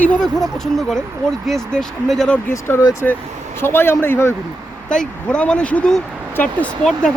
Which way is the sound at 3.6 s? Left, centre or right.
Left.